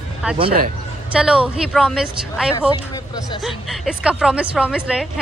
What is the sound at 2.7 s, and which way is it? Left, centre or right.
Speech, centre.